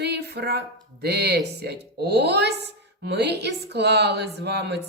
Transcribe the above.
Цифра 10. Ось ми і склали з вами.